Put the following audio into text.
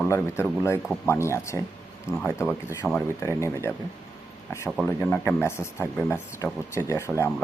মহল্লার ভিতরগুলোয় খুব পানি আছে, হয়তোবা কিছু সময়ের ভিতরে নেমে যাবে। আর সকলের জন্য একটা মেসেজ থাকবে। মেসেজটা হচ্ছে যে আসলে আমরা